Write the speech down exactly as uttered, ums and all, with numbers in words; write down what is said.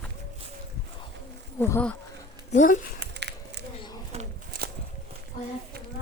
Oha. Lan.